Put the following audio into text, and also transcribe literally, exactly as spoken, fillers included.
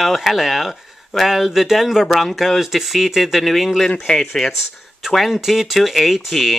Oh, hello. Well, the Denver Broncos defeated the New England Patriots twenty to eighteen.